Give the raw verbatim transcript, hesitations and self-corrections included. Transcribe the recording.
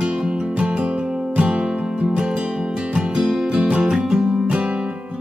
(no speech)